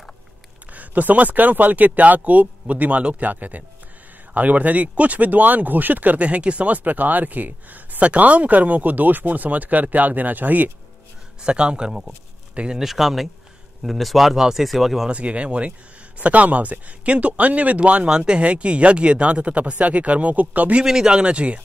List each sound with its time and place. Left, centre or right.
0.7 s speech: right
6.2 s speech: right
6.8 s speech: right
8.0 s speech: right
11.4 s speech: right
12.7 s speech: centre
15.0 s speech: right
18.0 s speech: right
20.8 s speech: centre
21.1 s speech: right